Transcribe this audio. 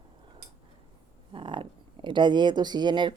আর এটা যেহেতু সিজনের।